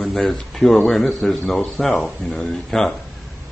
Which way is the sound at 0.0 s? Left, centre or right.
Centre.